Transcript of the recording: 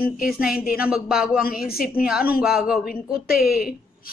In case na hindi na magbago ang isip niya, anong gagawin ko, te?